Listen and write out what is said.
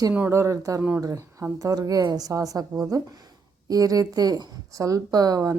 ನೋಡೋರು ಇರ್ತಾರೆ ನೋಡಿರಿ, ಅಂಥವ್ರಿಗೆ ಸಾಸ್ ಹಾಕ್ಬೋದು. ಈ ರೀತಿ ಸ್ವಲ್ಪ.